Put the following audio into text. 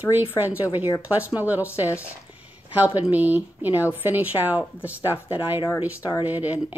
Three friends over here, plus my little sis, helping me, you know, finish out the stuff that I had already started.